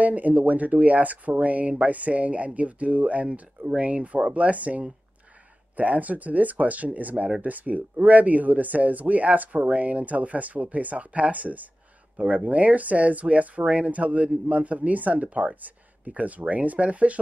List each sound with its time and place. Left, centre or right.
0.0 s speech: right